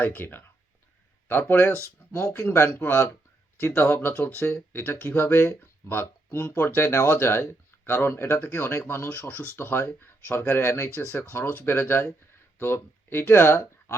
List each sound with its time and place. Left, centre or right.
0.0 s speech: left
9.0 s speech: left
11.4 s speech: left